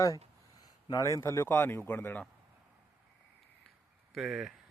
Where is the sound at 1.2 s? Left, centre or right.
Left.